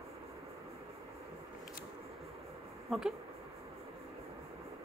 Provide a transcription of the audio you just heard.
Okay.